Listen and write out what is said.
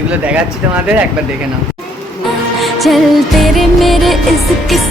এগুলো দেখাচ্ছি তোমাদের, একবার দেখে নাও। चल तेरे मेरे इस किस।